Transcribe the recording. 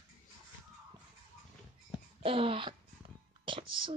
Can't.